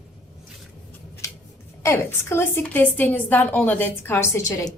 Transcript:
Evet, klasik desteğinizden 10 adet kart seçerek.